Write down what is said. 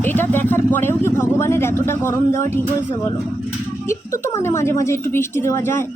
এটা দেখার পরেও কি ভগবানের এতটা গরম দেওয়া ঠিক হয়েছে বলো? একটু তো মানে মাঝে মাঝে একটু বৃষ্টি দেওয়া যায়।